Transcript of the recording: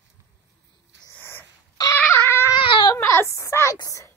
Ah, my socks.